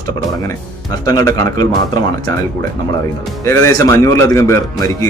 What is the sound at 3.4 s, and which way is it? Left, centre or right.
Speech, centre.